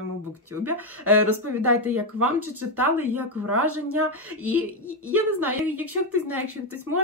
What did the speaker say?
Буктюбі. Розповідайте, як вам, чи читали, як враження. І я не знаю, якщо хтось знає, якщо хтось може.